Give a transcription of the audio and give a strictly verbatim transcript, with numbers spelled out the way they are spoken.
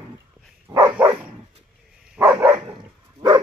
(no speech)